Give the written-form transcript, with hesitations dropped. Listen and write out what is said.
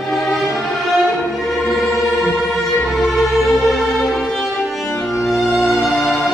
(no speech)